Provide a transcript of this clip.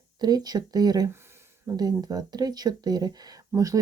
3, 4. 1, 2, 3, 4. Можливо,